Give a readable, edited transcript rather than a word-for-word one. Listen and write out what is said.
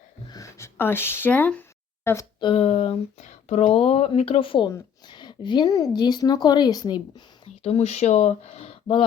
А ще про мікрофон. Він дійсно корисний, тому що.